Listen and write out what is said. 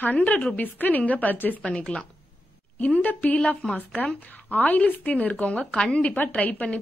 100 ருபீஸ்க்கு நீங்க பர்ச்சேஸ் பண்ணிக்கலாம். இந்த பீல் ஆஃப் மாஸ்கை ஆயிலி ஸ்கின் இருக்கவங்க கண்டிப்பா ட்ரை பண்ணி.